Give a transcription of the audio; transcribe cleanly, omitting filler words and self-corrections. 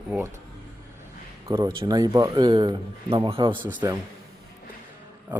Вот. Коротше, намахав систему.